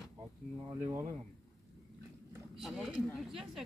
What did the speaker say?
Altını alev alır mı? Şey indireceğiz ya.